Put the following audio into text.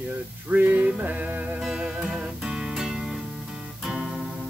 Dreaming.